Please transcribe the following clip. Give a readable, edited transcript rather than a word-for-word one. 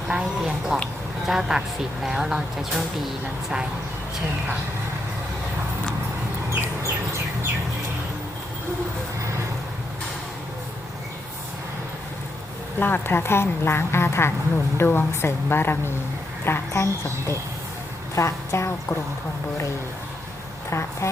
ใต้เตียงของพระเจ้าตากสินแล้วเราจะโชคดีนั้นไซเชิญค่ะ ลอดพระแท่นล้างอาถรรพ์หนุนดวงเสริมบารมี พระแท่นสมเด็จ พระเจ้ากรุงธนบุรี พระแท่น